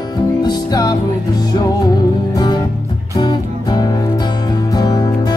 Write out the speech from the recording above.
The star of the show.